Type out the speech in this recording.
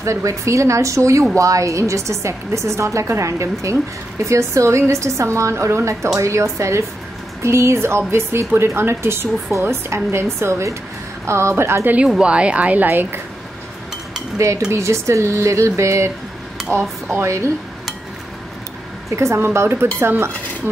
That wet feel, and I'll show you why in just a sec. This is not like a random thing. If you're serving this to someone or don't like the oil yourself, please obviously put it on a tissue first and then serve it. But I'll tell you why I like there to be just a little bit of oil, because I'm about to put some